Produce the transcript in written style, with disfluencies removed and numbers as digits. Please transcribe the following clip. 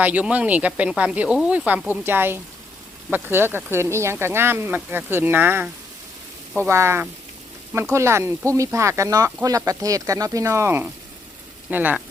อยู่เมืองนี่ก็เป็นความที่โอ้ยความภูมิใจ บักเขือก็ขืนอีหยังก็งามมันก็ขืนนะ เพราะว่า มันคนละภูมิภาคกันเนาะคนละประเทศกันเนาะพี่น้อง นั่นแหละ